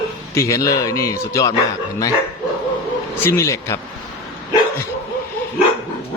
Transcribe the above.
ที่เห็นเลยนี่สุดยอดมากเห็นไหม ซิมิเล็กครับ